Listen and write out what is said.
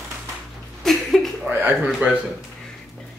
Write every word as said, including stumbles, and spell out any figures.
All right, ask me a question.